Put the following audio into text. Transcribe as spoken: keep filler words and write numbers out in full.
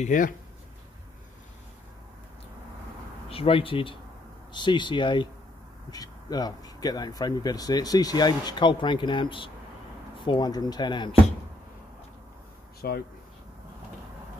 Here. It's rated C C A, which is, oh, get that in frame, you better see it. C C A, which is cold cranking amps, four hundred and ten amps. So.